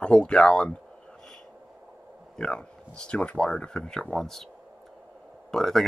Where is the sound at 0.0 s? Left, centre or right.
Centre.